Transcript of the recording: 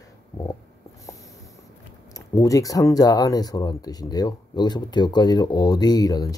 뭐 오직 상자 안에서라는 뜻인데요. 여기서부터 여기까지는 어디라는.